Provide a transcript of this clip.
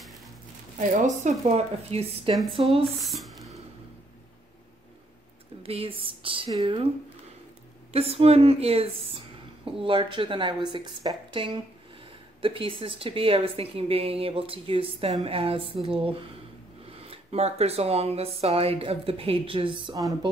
I also bought a few stencils. These two. This one is larger than I was expecting the pieces to be. I was thinking being able to use them as little markers along the side of the pages on a